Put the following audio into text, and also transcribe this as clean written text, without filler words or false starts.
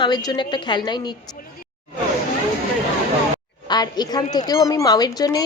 মামের জন্য একটা খেলনাই নিচ্ছি। আর এখান থেকেও আমি মামের জন্যই।